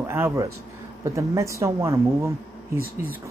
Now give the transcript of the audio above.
Alvarez. But the Mets don't want to move him. He's